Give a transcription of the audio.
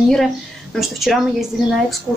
Потому что вчера мы ездили на экскурсию.